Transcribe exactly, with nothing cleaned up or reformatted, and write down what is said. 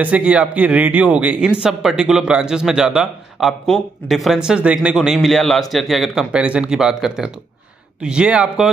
जैसे कि आपकी रेडियो हो गई, इन सब पर्टिकुलर ब्रांचेस में ज़्यादा आपको डिफरेंसेस देखने को नहीं मिला लास्ट ईयर की अगर कंपैरिजन की बात करते हैं तो। तो ये आपका।